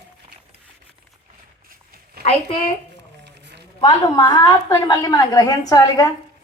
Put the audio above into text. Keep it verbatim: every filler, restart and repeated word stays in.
అయితే వాళ్ళు మహాత్ముని మళ్ళీ మనం గ్రహించాలిగా.